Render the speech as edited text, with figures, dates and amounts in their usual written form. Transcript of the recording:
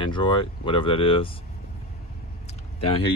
Android, whatever that is. Down here.